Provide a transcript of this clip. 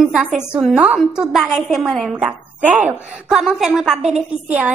Lan se sou non m, tout bagay se mwen menm k ap fè yo. Kòman fè mwen pa benefisye?